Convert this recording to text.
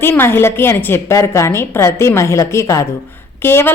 ప్రతి మహిళకి అని చెప్పారు, కానీ ప్రతి మహిళకి కాదు, కేవలం.